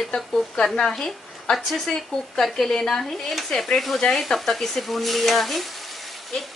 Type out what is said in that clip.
तक कुक करना है, अच्छे से कुक करके लेना है। तेल सेपरेट हो जाए तब तक इसे भून लिया है। एक